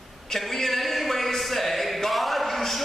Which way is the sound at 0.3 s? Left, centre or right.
Centre.